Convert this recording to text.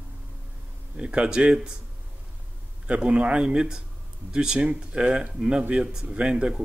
Ka gjetë Ebu Nuajmit 290 vende ku.